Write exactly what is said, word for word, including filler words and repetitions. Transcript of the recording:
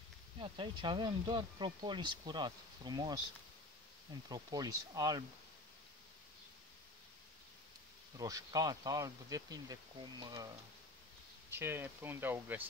Iată, aici avem doar propolis curat, frumos, un propolis alb, roșcat, alb, depinde cum, ce, pe unde au găsit.